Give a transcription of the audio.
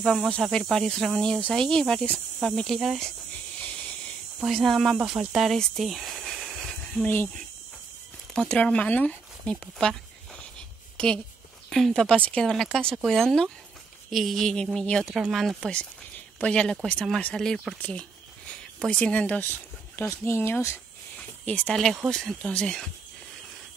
Vamos a ver varios reunidos ahí, varios familiares. Pues nada más va a faltar mi otro hermano, mi papá, que mi papá se quedó en la casa cuidando, y mi otro hermano pues ya le cuesta más salir porque pues tienen dos niños y está lejos, entonces.